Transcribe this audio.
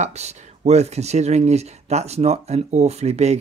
Perhaps worth considering is that's not an awfully big